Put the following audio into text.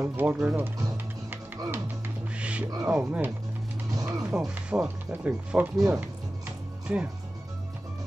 I walked right off. Oh shit. Oh man. Oh fuck. That thing fucked me up. Damn.